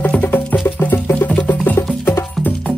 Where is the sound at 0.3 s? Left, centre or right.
Left.